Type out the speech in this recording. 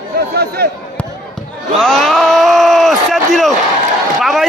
ও, save দিল বাবাই।